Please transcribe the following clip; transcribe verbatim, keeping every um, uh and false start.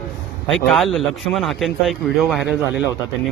भाई, काल लक्ष्मण हाकेंचा एक व्हिडिओ व्हायरल झालेला होता. त्यांनी.